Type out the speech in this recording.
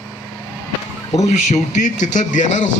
परंतु शेवटी तिथं देणार.